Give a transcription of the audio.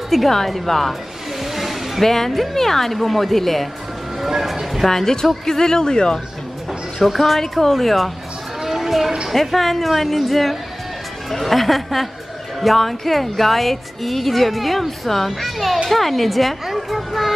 Galiba. Beğendin mi yani bu modeli? Bence çok güzel oluyor. Çok harika oluyor. Anne. Efendim anneciğim. Yankı gayet iyi gidiyor, biliyor musun? Anne. Anneciğim.